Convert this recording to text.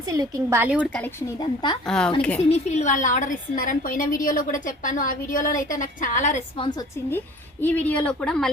Looking Bollywood collection ఇదంతా. మనకి cine field వాళ్ళు ఆర్డర్ ఇస్తున్నారని పోయిన వీడియోలో కూడా చెప్పాను. ఆ వీడియోలో అయితే నాకు చాలా రెస్పాన్స్ వచ్చింది. ఈ వీడియోలో కూడా.